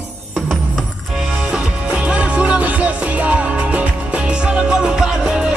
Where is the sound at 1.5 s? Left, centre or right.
Centre.